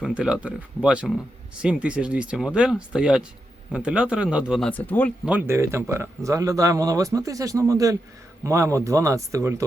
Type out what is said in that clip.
Вентиляторів. Бачимо, 7200 модель, стоять вентилятори на 12 вольт 0,9 ампера. Заглядаємо на 8000 модель, маємо 12 вольтовий.